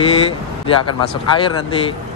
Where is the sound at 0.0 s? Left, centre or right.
Centre.